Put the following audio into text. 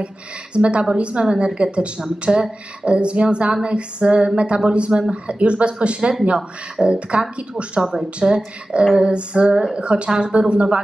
Z metabolizmem energetycznym, czy związanych z metabolizmem już bezpośrednio tkanki tłuszczowej, czy z chociażby równowagą.